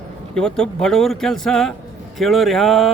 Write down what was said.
ಇವತ್ತು ಬಡವ್ರ ಕೆಲಸ ಕೇಳೋರು.